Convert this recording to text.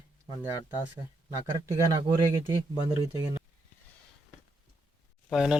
ಒಂದು 2 ತಾಸು. ನಾ ಕರೆಕ್ಟ್ ಈಗ 4:30 ಆಗೈತಿ ಬಂದ್ರೆ ಈಚೆಗೆ. ಫೈನಲ್.